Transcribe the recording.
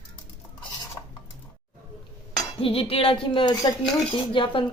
ही जी तिळाची चटणी होती जी आपण.